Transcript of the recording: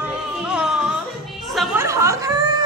Aw, someone hug her.